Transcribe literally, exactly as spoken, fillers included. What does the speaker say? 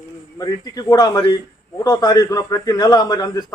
మరి ఇంటికి కూడా మరి ఒకటో తారీఖున ప్రతి నెల మరి అందిస్తా.